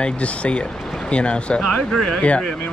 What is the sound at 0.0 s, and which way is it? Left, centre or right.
Speech, left.